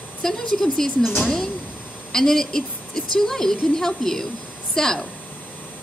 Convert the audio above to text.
Sometimes you come see us in the morning, and then it's too late. We couldn't help you. So.